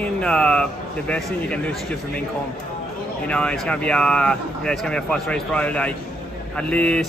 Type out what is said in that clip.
The best thing you can do is just remain calm. You know, it's gonna be a fast race, probably like at least.